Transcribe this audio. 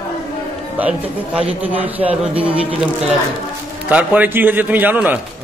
বাড়ি থেকে কাজে থেকে এসে আর ওদিকে গেছিলাম ক্লাবে। তারপরে কি হয়েছে তুমি জানো না?